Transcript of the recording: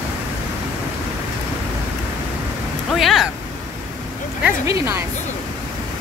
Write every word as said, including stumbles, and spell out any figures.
Oh yeah. That's really nice.